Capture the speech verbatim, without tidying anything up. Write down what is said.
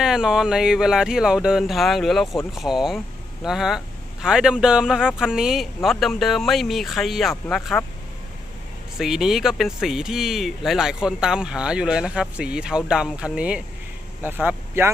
น่นอนในเวลาที่เราเดินทางหรือเราขนของนะฮะท้ายเดิมๆนะครับคันนี้น็อตเดิมๆไม่มีขยับนะครับ สีนี้ก็เป็นสีที่หลายๆ คนตามหาอยู่เลยนะครับ สีเทาดำคันนี้ นะครับยาง